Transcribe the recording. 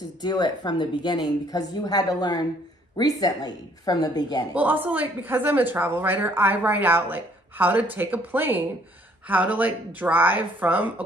To do it from the beginning because you had to learn recently from the beginning. Well, also like because I'm a travel writer, I write out like how to take a plane, how to like drive from